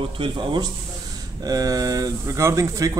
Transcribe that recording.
12 hours. Regarding frequency.